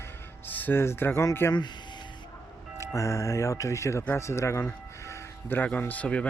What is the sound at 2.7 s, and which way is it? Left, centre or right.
Speech, left.